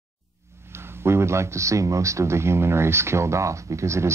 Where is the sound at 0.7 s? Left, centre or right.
Right.